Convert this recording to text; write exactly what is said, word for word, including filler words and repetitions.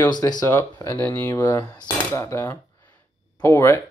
Fills this up, and then you uh, smack that down, pour it.